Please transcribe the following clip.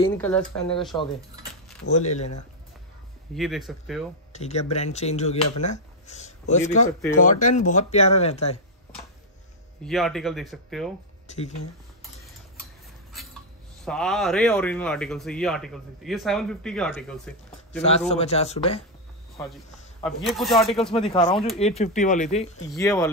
तीन कलर्स पहनने का शौक है वो ले लेना। ये देख सकते हो। ठीक है, ब्रांड चेंज हो गया अपना। और ये देख इसका सकते हो, कॉटन बहुत प्यारा रहता है। ये आर्टिकल देख सकते हो, ठीक है, सारे ओरिजिनल आर्टिकल से। ये आर्टिकल से, ये 750 के आर्टिकल से जो मैंने रो। 750 रुपये। हाँ जी, अब ये कुछ आर्टिकल्स मैं दिखा रहा हूँ जो 850 वाले थे, ये वाले।